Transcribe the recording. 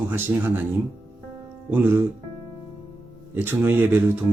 하신 하나님, 오늘 저녁 예배를 통해.